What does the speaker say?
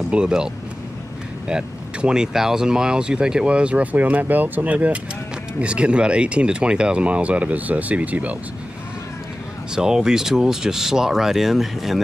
Blew a belt at 20,000 miles, you think it was, roughly on that belt, something like that? He's getting about 18 to 20,000 miles out of his CVT belts. So all these tools just slot right in, and